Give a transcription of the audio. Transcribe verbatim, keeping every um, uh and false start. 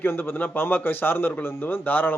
வந்து பார்த்தீங்கன்னா பாமக சார்ந்தவர்கள் வந்து தாராளமாக.